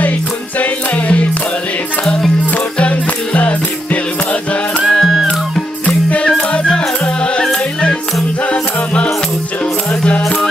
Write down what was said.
कुन चाहिँलाई परेछ खोटाङ जिल्ला दिक्तेल बजार, दिक्तेल बजार लै सम्झनामा आउँछौ हजार।